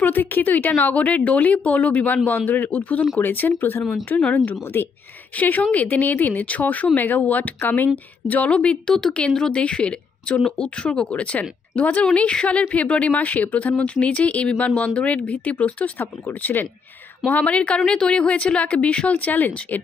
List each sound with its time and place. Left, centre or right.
0.0 s a woman's voice: left